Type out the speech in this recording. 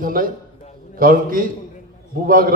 Thanai, karon ki bubagra.